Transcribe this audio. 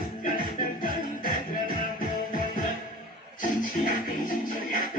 கண்டு கண்டு கனவு.